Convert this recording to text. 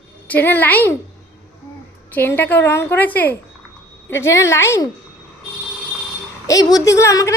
ট্রেনের লাইন? ট্রেনটাকেও রং করেছে, এটা ট্রেনের লাইন। এই বুদ্ধিগুলো আমাকে।